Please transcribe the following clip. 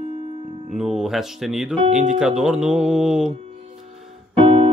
no Ré sustenido, indicador no.